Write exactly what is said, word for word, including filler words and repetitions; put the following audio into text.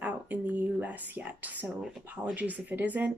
out in the U S yet, so apologies if it isn't.